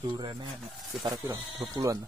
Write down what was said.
Durene sekitar piro? 20-an.